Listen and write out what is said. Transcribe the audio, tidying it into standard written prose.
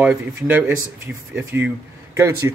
If you notice, if you go to your